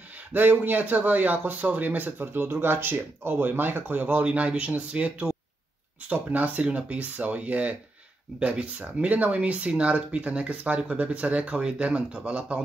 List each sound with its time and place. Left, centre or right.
0.3 s speech: right